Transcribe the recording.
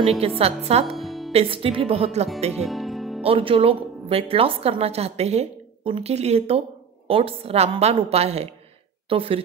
होने के साथ साथ टेस्टी भी बहुत लगते हैं और जो लोग वेट लॉस करना चाहते हैं उनके लिए तो ओट्स रामबाण उपाय है। तो फिर।